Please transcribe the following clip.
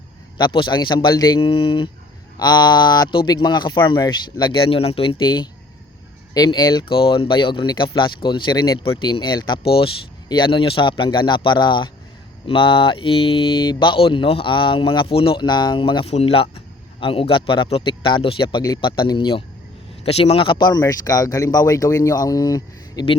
Tapos ang isang balding tubig mga ka-farmers, lagyan nyo ng 20 ml kon Bioagronica Plus, kon Serenade 40 ml. Tapos iano nyo sa planggana para maibaon, no, ang mga puno ng mga punla, ang ugat, para protektado siya paglipatan ninyo. Kasi mga ka-farmers, kag halimbawa gawin nyo ang.